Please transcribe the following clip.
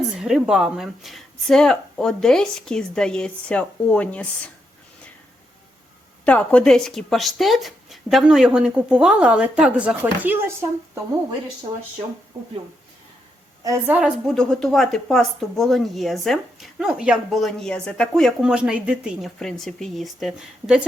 З грибами. Це одеський, здається, оніс. Так, одеський паштет. Давно його не купувала, але так захотілося, тому вирішила, що куплю. Зараз буду готувати пасту болоньєзе. Ну, як болоньєзе, таку, яку можна і дитині, в принципі, їсти. Для цього